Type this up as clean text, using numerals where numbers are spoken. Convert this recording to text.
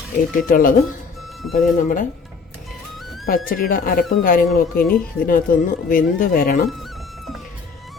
ഇട്ടിട്ടുള്ളത്. അപ്പോൾ ഇത് നമ്മുടെ പച്ചടിയുടെ അരപ്പും കാര്യങ്ങളൊക്കെ ഇനി ഇതിനകത്തൊന്ന് വെന്ത് വരണം.